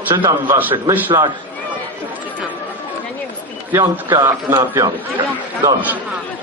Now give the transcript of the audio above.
Czytam w waszych myślach. Piątka na piątkę. Dobrze.